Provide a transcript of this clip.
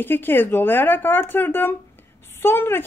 İki kez dolayarak artırdım. Sonraki